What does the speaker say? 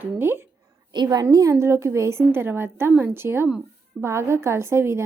ఇవన్నీ అందులోకి వేసిన తర్వాత మంచిగా బాగా కలిసే విధంగా.